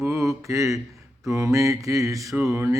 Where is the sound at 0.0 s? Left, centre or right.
Right.